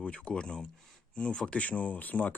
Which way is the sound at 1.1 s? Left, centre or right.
Left.